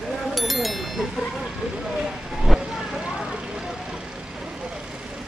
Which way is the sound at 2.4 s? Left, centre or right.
Centre.